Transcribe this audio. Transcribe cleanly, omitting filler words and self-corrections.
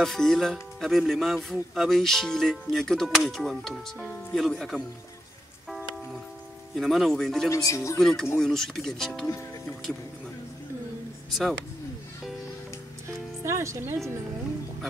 Afela abe mlemavu abe nshile nyakionto kunyakiwa mtunusa yalobe aka Mungu. Umeona? Ina maana ubendelea nusi ubene ukimuyo nusu ipiganisha tu yokibu imani. Sawa? Sawa shemeji na Mungu.